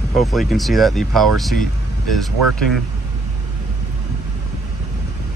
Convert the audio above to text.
Hopefully you can see that the power seat is working.